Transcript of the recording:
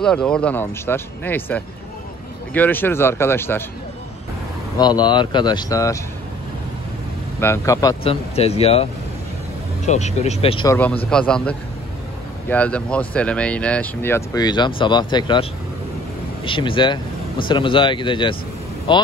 Da oradan almışlar. Neyse. Görüşürüz arkadaşlar. Vallahi arkadaşlar, ben kapattım tezgahı. Çok şükür 3-5 çorbamızı kazandık. Geldim hostelime yine. Şimdi yatıp uyuyacağım. Sabah tekrar işimize, mısırımıza gideceğiz.